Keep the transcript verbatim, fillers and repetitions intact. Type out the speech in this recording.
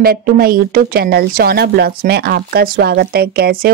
Back to my YouTube channel Sona blogs में आपका स्वागत है। कैसे?